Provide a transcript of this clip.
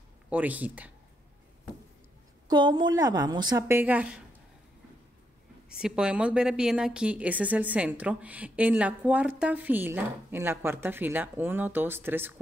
orejita. ¿Cómo la vamos a pegar? Si podemos ver bien aquí, ese es el centro. En la cuarta fila, 1, 2, 3,